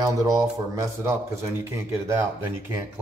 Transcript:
it off or mess it up, because then you can't get it out. Then you can't clean.